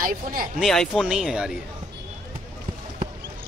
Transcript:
IPhone है? नहीं, iPhone नहीं है यार ये।